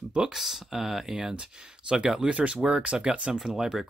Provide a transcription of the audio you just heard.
books. And so I've got Luther's works. I've got some from the Library of